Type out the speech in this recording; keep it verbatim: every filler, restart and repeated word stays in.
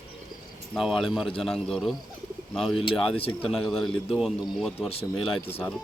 ನಾವು ಅಲೆಮಾರಿ ಜನಾಂಗದವರು. ನಾವು ಇಲ್ಲಿ ಆದಿಶಕ್ತಿ ನಗರದಲ್ಲಿದ್ದು ಒಂದು ಮೂವತ್ತು ವರ್ಷ ಮೇಲಾಯಿತು ಸರ್.